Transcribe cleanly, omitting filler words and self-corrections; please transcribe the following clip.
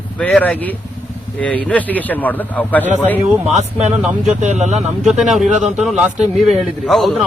Fair ಆಗಿ investigation ಮಾಡೋದಕ್ಕೆ ಅವಕಾಶ ಕೊಡಿ. ಅಲ್ಲ ಸರ್, ನೀವು ಮಾಸ್ಕ್ ಮ್ಯಾನ್ ನಮ್ ಜೊತೆ ಇಲ್ಲಲ್ಲ, ನಮ್ ಜೊತೆನೆ ಅವ್ರು ಇರೋದು ಅಂತ ಲಾಸ್ಟ್ ಟೈಮ್ ನೀವೇ ಹೇಳಿದ್ರಿ. ಹೌದು. ಹೌದು.